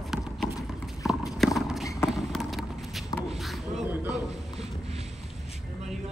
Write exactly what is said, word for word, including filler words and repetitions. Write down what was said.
Bro, bro.